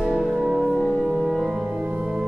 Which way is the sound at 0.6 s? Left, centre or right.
Centre.